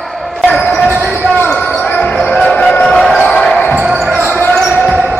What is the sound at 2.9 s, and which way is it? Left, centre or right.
Basketball bounce, centre.